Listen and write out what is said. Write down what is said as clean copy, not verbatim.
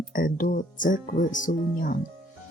до церкви Солунян.